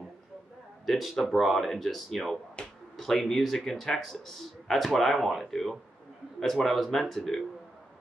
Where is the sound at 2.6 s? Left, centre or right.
Centre.